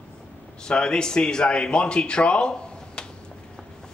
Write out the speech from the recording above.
So this is a Monty trowel.